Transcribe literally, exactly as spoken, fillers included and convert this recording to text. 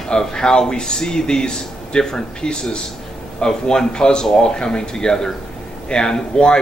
Of how we see these different pieces of one puzzle all coming together and why.